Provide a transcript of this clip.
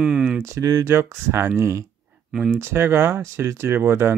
질적산이 문체가 실질보다.